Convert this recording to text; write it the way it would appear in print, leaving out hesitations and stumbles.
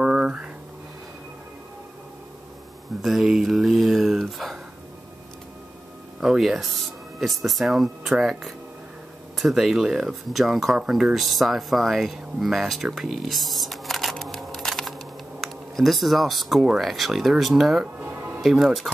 They Live. Oh yes, it's the soundtrack to They Live, John Carpenter's sci-fi masterpiece. And this is all score, actually. There's no, even though it's